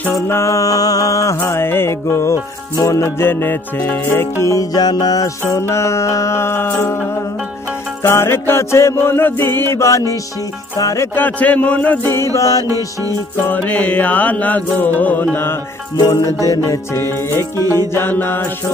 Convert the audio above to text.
শোনা হায় গো, মন জেনেছে কি জানা শোনা। কার কাছে মন দিবানিশি, কার কাছে মন দিবানিশি করে আনা গোনা, মন জেনেছে কি জানা।